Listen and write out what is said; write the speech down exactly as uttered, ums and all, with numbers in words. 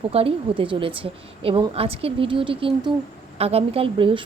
উপকারী হতে চলেছে। এবং আজকের ভিডিওটি কিন্তু আগামীকাল বৃহস্পতি।